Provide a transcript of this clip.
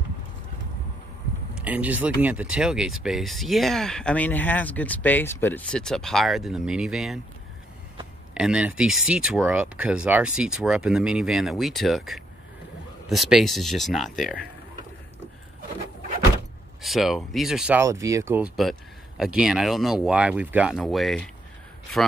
And just looking at the tailgate space, yeah, I mean, it has good space, but it sits up higher than the minivan. And then if these seats were up, because our seats were up in the minivan that we took, the space is just not there. So these are solid vehicles, but again, I don't know why we've gotten away from